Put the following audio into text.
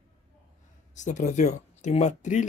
Se dá pra ver, ó. Tem uma trilha.